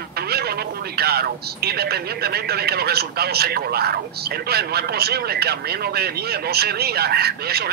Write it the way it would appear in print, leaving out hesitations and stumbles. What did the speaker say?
luego no publicaron, independientemente de que los resultados se colaron. Entonces no es posible que a menos de 10, 12 días de esos